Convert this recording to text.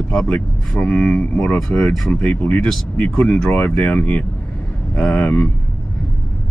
Public, from what I've heard from people, you couldn't drive down here.